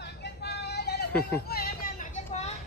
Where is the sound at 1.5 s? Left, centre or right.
Left.